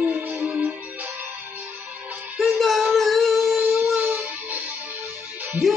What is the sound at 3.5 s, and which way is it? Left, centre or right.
Music, right.